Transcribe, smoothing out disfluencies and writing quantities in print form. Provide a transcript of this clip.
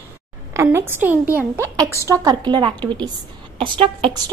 And next ఏంటి అంటే extra curricular activities. Extra